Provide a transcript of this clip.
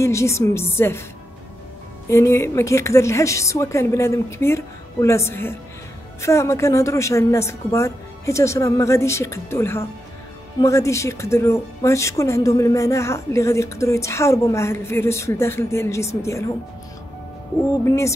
الجسم بزاف، يعني ما كيقدر لهاش سواء كان بنادم كبير ولا صغير. فما كنهضروش على الناس الكبار حيت راه ما غاديش يقدوا لها وما غاديش يقدروا، ما غاديش تكون عندهم المناعة اللي غادي يقدروا يتحاربوا مع هذا الفيروس في الداخل ديال الجسم ديالهم. وبالنسبة.